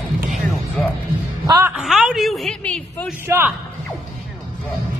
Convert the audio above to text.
Shields up. How do you hit me first shot? Shields up.